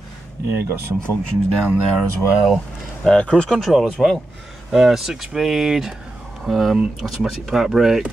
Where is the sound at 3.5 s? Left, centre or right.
Centre.